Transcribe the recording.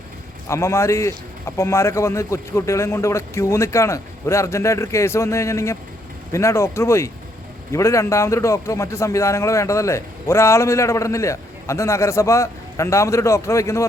അമ്മമാർ അപ്പന്മാരൊക്കെ വന്ന് കൊച്ചു കുട്ടികളെയും കൊണ്ട് ഇവിടെ ക്യൂ നിൽക്കുകയാണ്. ഒരു അർജൻറ്റായിട്ടൊരു കേസ് വന്നു കഴിഞ്ഞിട്ടുണ്ടെങ്കിൽ പിന്നെ ആ ഡോക്ടർ പോയി. ഇവിടെ രണ്ടാമതൊരു ഡോക്ടറോ മറ്റു സംവിധാനങ്ങളോ വേണ്ടതല്ലേ? ഒരാളും ഇതിൽ ഇടപെടുന്നില്ല. അന്ന് നഗരസഭ രണ്ടാമതൊരു ഡോക്ടറെ വയ്ക്കുന്നു.